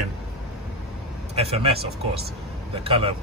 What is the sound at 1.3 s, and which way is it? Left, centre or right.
Speech, centre.